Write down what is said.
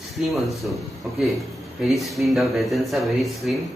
Slim also, okay, very slim, the bezels are very slim.